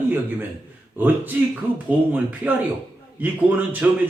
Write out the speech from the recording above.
여기면 어찌 그 보응을 피하리요? 이 구원은 처음에.